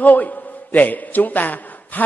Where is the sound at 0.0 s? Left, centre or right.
Left.